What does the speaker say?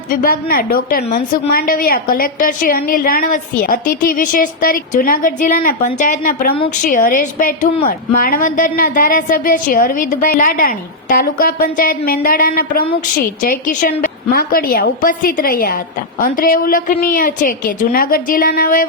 વિભાગના doctor Mansukh Mandaviya, collector Shri Anil રાણવસિયા, અતિથિ વિશેષ તરીકે જુનાગઢ જિલ્લાના પંચાયતના પ્રમુખ શ્રી હરેશભાઈ ઠુમ્મર, માણવદરના ધારાસભ્ય શ્રી અરવિંદભાઈ લાડાણી, તાલુકા પંચાયત મેંદરડાના પ્રમુખ શ્રી જયકિશનભાઈ માકડિયા ઉપસ્થિત રહ્યા હતા. અંતરે ઉલ્લેખનીય છે કે જુનાગઢ જિલ્લાના